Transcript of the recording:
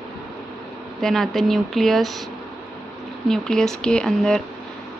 Then आता है nucleus. Nucleus के अंदर।